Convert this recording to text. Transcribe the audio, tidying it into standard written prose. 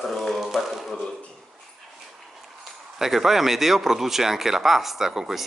Quattro prodotti. Ecco, e poi Amedeo produce anche la pasta con questi.